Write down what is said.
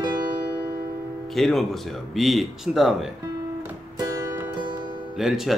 계이름을 보세요. 미 친 다음에 레를 쳐야.